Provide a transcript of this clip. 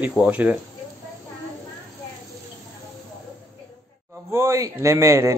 Di cuocere. A voi le mele.